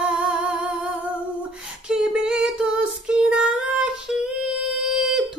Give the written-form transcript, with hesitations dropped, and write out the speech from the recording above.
君と好きな人。